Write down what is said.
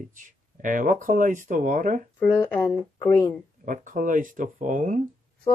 What color is the water? Blue and green. What color is the foam?